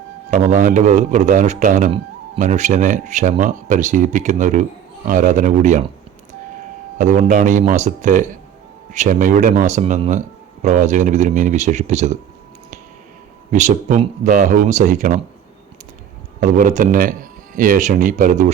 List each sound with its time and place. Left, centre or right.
0.3 s a man's voice: right
7.0 s a man's voice: right
13.5 s a man's voice: right
16.4 s a man's voice: right